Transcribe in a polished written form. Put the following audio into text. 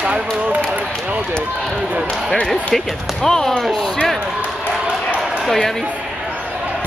All day. Very good. There it is. Take it. Oh, shit. Go, Yummy.